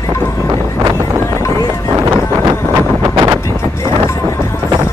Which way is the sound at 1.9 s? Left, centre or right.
Right.